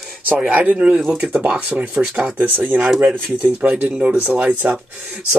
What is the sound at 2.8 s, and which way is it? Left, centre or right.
Speech, right.